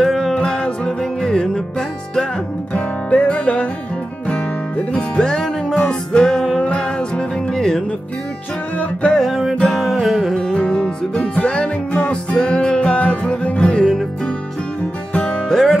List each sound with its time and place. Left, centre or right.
0.0 s music: centre
0.3 s music: centre
9.1 s music: centre
10.5 s music: centre
15.5 s music: centre